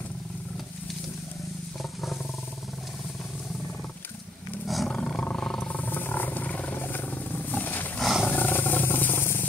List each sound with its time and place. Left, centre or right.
1.8 s wild animals: centre
4.6 s roar: centre
5.2 s wild animals: centre
5.8 s wild animals: left
8.0 s roar: centre
8.3 s wild animals: left